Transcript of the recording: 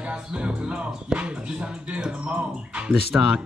The stock.